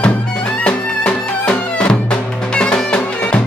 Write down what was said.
(no speech)